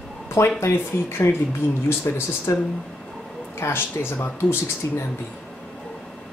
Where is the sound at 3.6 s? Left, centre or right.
Left.